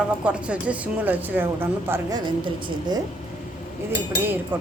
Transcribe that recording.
குறைச்சி வச்சு சிம்மில் வச்சு வேக விடணும். பாருங்கள், வெந்துருச்சு. இது இப்படியே இருக்கட்டும்.